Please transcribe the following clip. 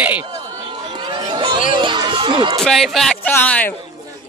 Payback time!